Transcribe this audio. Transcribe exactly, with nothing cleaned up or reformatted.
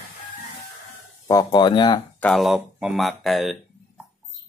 Pokoknya kalau memakai.